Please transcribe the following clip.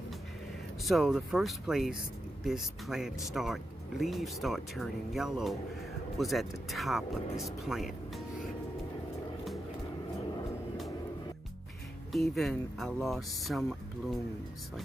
So the first place this plant leaves start turning yellow was at the top of this plant. Even I lost some blooms, like